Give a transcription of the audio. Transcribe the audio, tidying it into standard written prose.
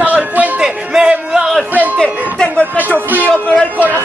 El puente, me he mudado al frente, tengo el pecho frío pero el corazón.